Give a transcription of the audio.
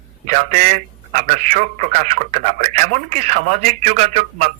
যাতে আপনার শোক প্রকাশ করতে না পারে। এমনকি সামাজিক যোগাযোগ মাধ্যম।